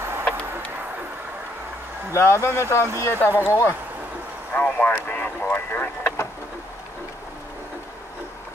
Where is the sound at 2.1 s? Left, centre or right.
Left.